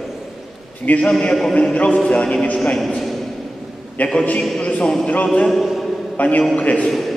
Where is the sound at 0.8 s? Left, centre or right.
Left.